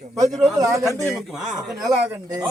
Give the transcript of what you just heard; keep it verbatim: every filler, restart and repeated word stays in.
పది రోజులు ఆగండి, ఒక నెల ఆగండి.